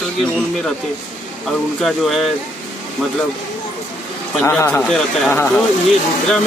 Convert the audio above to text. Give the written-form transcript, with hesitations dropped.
के रोल में रहते और उनका जो है मतलब पंजाब चलते रहता है। तो ये रुद्रा में।